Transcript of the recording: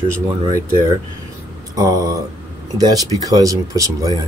There's one right there. That's because, let me put some light on.